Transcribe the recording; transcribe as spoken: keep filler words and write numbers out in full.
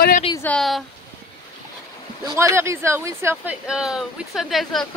Water is uh, the water is uh, windsurf, uh, Whitsundays uh,